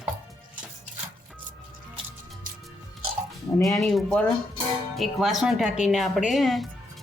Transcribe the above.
અને આની ઉપર એક વાસણ ઢાંકીને આપણે.